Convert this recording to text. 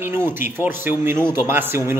Minuti, forse un minuto, massimo un minuto.